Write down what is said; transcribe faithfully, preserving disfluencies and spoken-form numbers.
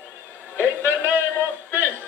In the name of peace.